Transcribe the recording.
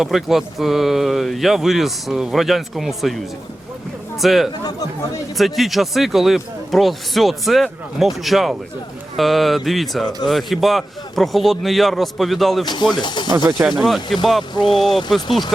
Наприклад, я виріс в Радянському Союзі. Це ті часи, коли про все це мовчали. Дивіться, хіба про Холодний Яр розповідали в школі? Ну, звичайно, ні. Хіба про Пестушка?